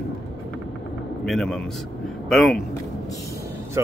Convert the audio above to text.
Minimums. Boom. So